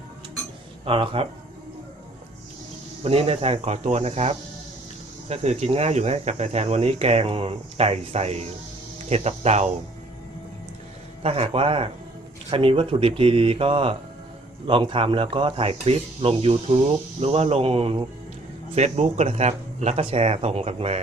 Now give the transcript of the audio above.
เอาละครับ วันนี้นายแทนขอตัวนะครับ ก็คือกินง่ายอยู่ง่ายกับนายแทนวันนี้แกงไก่ใส่ เห็ดตับเต่า ถ้าหากว่าใครมีวัตถุดิบดีๆก็ ลองทำแล้วก็ถ่ายคลิปลง YouTube หรือว่าลง Facebook ก็นะครับ แล้วก็แชร์ส่งกันมา